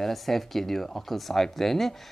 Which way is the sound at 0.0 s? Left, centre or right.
Centre.